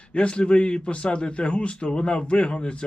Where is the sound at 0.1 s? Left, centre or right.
Left.